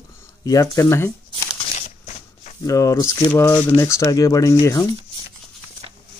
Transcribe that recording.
याद करना है। और उसके बाद नेक्स्ट आगे बढ़ेंगे हम।